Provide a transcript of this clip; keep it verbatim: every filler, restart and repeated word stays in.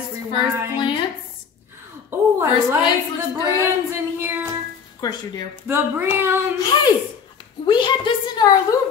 First Glance. Oh, I First like the brands in here. Of course you do. The brands. Hey, we had this in our Louvre.